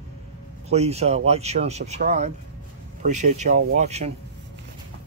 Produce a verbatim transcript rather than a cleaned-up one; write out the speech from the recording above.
Please uh, like, share, and subscribe. Appreciate y'all watching.